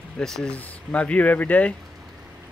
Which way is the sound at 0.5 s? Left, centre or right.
Left.